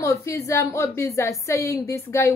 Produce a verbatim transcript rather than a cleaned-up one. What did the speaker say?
Of his um, O Bs are saying this guy.